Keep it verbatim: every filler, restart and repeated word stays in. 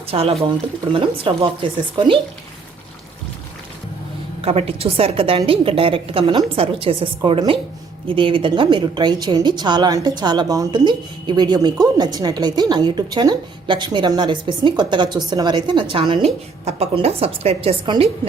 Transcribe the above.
చాలా బాగుంటుంది. ఇప్పుడు మనం స్టవ్ ఆఫ్ చేసేసుకొని, కాబట్టి చూసారు కదండి, ఇంకా డైరెక్ట్గా మనం సర్వ్ చేసేసుకోవడమే. ఇదే విధంగా మీరు ట్రై చేయండి, చాలా అంటే చాలా బాగుంటుంది. ఈ వీడియో మీకు నచ్చినట్లయితే నా యూట్యూబ్ ఛానల్ లక్ష్మీ రమణ రెసిపీస్ని కొత్తగా చూస్తున్న వారైతే నా ఛానల్ని తప్పకుండా సబ్స్క్రైబ్ చేసుకోండి.